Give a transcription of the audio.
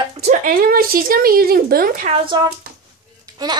So anyway, she's gonna be using Boom Castle, and